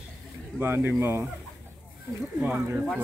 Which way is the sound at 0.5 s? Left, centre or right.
Right.